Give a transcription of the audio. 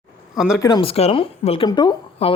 అందరికీ నమస్కారం. Welcome to our